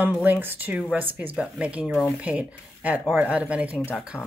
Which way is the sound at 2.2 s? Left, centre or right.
Right.